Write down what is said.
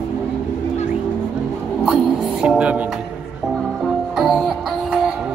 퀸답이네.